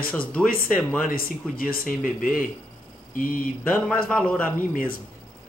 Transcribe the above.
Essas 2 semanas e 5 dias sem beber e dando mais valor a mim mesmo.